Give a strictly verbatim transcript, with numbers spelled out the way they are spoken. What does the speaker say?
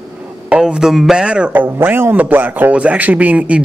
of the matter around the black hole is actually being